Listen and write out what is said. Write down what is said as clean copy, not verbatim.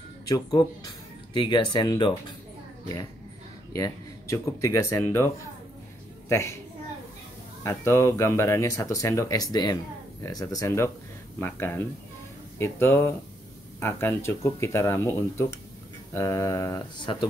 Cukup 3 sendok ya, cukup 3 sendok teh atau gambarannya 1 sendok SDM ya, 1 sendok makan itu akan cukup kita ramu untuk satu.